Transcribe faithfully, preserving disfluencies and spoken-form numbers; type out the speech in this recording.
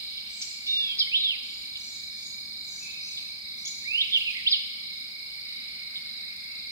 (no speech)